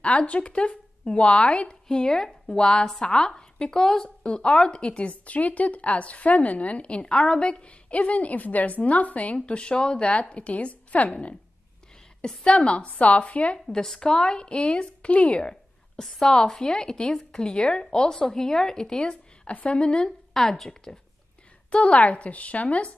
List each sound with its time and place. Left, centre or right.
0.0 s a woman's voice: left
1.9 s a woman's voice: centre
4.2 s a woman's voice: left
12.4 s speech: left
13.7 s a woman's voice: centre
16.0 s a woman's voice: centre
20.3 s a woman's voice: centre
21.6 s speech: left